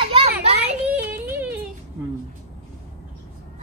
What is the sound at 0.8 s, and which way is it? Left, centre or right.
Yodeling, centre.